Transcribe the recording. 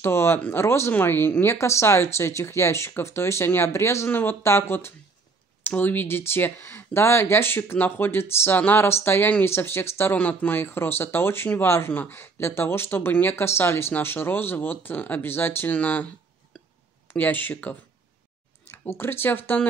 Что розы мои не касаются этих ящиков, то есть они обрезаны вот так вот, вы видите, да, ящик находится на расстоянии со всех сторон от моих роз. Это очень важно для того, чтобы не касались наши розы, вот обязательно ящиков. Укрытие в тоннеле.